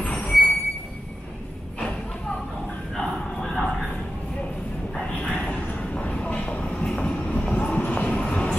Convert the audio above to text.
Zug nach Hohenlake. Einsteigen.